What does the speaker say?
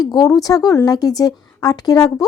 গরু ছাগল নাকি যে আটকে রাখবো?